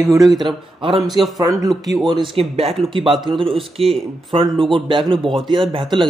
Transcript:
Video की तरफ अगर हम इसके फ्रंट लुक की और इसके बैक लुक की बात करें तो इसके फ्रंट लुक और बैक लुक बहुत ही ज़्यादा बेहतर लग।